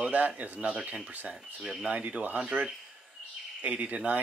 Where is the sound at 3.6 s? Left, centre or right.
Right.